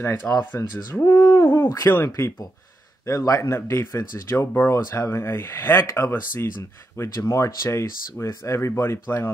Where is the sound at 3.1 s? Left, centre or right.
Left.